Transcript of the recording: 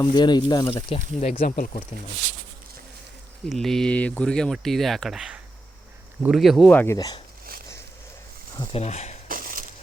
ನಮ್ಮದೇನು ಇಲ್ಲ ಅನ್ನೋದಕ್ಕೆ ಒಂದು ಎಕ್ಸಾಂಪಲ್ ಕೊಡ್ತೀನಿ ನಾನು. ಇಲ್ಲಿ ಗುರಿಗೆ ಮಟ್ಟಿ ಇದೆ, ಆ ಕಡೆ ಗುರಿಗೆ ಹೂವಾಗಿದೆ, ಓಕೆನಾ.